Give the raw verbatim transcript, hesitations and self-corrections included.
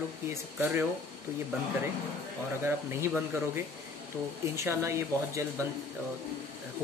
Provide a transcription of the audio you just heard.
लोग ये सब कर रहे हो तो ये बंद करें, और अगर आप नहीं बंद करोगे तो इंशाल्लाह ये बहुत जल्द बंद।